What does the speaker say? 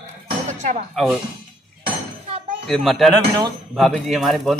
बहुत अच्छा बा। और ये मटर विनोद। भाभी जी हमारे बहुत।